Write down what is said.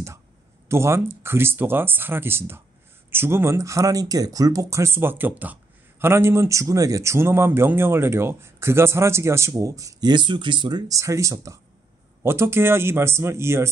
또한 그리스도가 살아계신다. 죽음은 하나님께 굴복할 수밖에 없다. 하나님은 죽음에게 준엄한 명령을 내려 그가 사라지게 하시고 예수 그리스도를 살리셨다. 어떻게 해야 이 말씀을 이해할